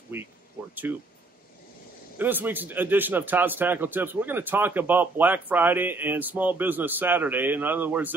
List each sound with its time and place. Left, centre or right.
2.1 s a man's voice: centre